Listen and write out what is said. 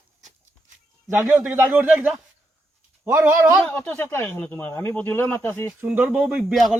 জাগে অন থেকে, জাগে, উঠ, যা, যা। হর, হর, হর। অত চেত লাগে কেনে তোমার? আমি বদিউলরে মাততাছি। সুন্দর বউ বিয়া করলে।